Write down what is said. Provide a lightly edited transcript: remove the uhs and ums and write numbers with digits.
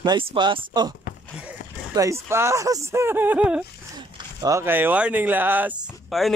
Nice pass. Oh. Nice pass. Okay, warning last. Warning.